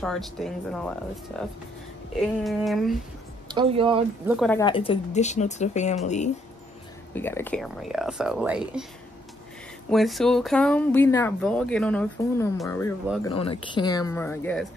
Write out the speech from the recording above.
Charge things and all that other stuff. And oh, y'all, look what I got. It's additional to the family. We got a camera, y'all. So like, when school come, we not vlogging on our phone no more. We're vlogging on a camera. Yes.